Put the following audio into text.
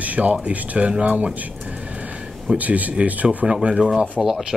Shortish turnaround, which is tough. We're not going to do an awful lot of